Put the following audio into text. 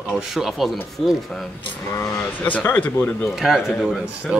I was shook. I thought I was going to fall, fam. Nah, that's character building though. Character building.